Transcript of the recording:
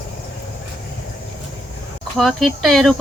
খোয়া ক্ষীরটা এরকম।